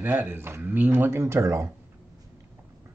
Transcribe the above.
That is a mean looking turtle.